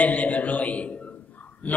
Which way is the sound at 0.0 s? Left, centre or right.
Left.